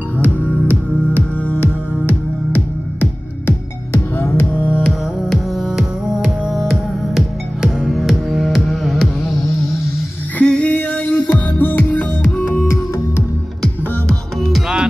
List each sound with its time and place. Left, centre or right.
0.2 s music: left
4.5 s music: left
5.3 s music: centre
5.7 s music: centre
10.4 s music: centre